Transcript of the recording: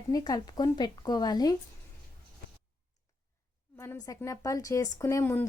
కలుపుకొని పెట్టుకోవాలి. మనం సకినప్పాలు చేసుకునే ముందు.